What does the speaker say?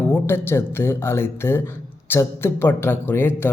ஊட்டச்சத்து அளித்து சத்து பற்றாக்குறையை.